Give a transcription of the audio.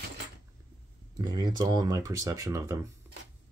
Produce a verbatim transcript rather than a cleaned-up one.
Maybe it's all in my perception of them.